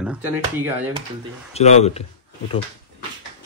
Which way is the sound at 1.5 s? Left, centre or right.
Centre.